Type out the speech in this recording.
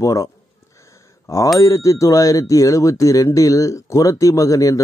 போகிறோம். 1972 குறத்தி மகன் என்ற